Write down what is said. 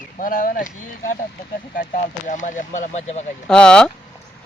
मला म्हणा की काटात कसे काय चालतं माझ्या मला मजा बघायची. हा.